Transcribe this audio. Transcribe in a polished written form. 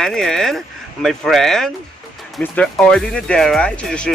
And my friend, Mr. Orly Nadera, introduce.